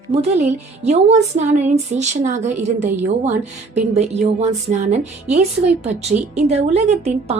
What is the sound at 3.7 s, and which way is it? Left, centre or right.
A woman's voice, right.